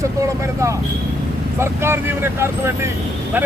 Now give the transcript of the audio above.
ലക്ഷത്തോളം വരുന്ന സർക്കാർ ജീവനക്കാർക്ക് വേണ്ടി.